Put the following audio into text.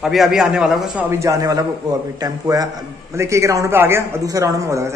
अभी अभी आने वाला हूँ, अभी जाने वाला वो अभी टेम्पो है, मतलब कि एक राउंड पे आ गया और दूसरा राउंड में हो जाएगा।